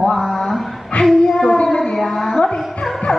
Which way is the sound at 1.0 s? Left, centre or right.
Centre.